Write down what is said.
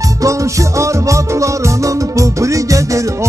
Qonşu arvadlarının bubri gedir.